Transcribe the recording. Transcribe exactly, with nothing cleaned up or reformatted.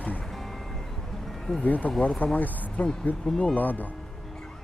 O vento agora está mais tranquilo pro meu lado, ó.